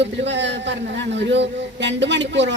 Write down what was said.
ഗ്രൂപ്പിൽ പറഞ്ഞതാണ്, ഒരു 2 മണിക്കൂറോളം.